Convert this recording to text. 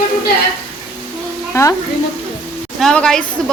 हा हा, गाईस.